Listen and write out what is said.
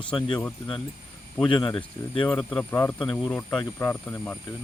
ಸಂಜೆ ಹೊತ್ತಿನಲ್ಲಿ ಪೂಜೆ ನಡೆಸ್ತೀವಿ. ದೇವರ ಹತ್ರ ಪ್ರಾರ್ಥನೆ, ಊರು ಒಟ್ಟಾಗಿ ಪ್ರಾರ್ಥನೆ ಮಾಡ್ತೀವಿ.